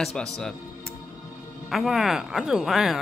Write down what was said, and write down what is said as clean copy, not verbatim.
That's what's up. I don't.